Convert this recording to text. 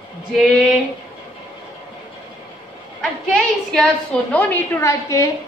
J, and K is here, so no need to write K.